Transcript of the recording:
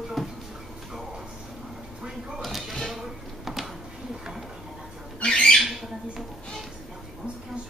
Dans toutes circonstances. Twingo avec un Renault Clio Trend est à partir de 1 990 €. Sous carte du 11 au 15 juin.